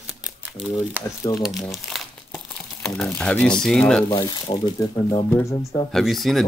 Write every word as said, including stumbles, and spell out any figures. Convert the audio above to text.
I really, I still don't know. How that, Have you seen how, like all the different numbers and stuff? Have you seen a